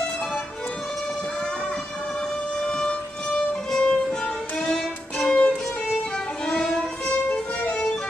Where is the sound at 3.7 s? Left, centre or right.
Centre.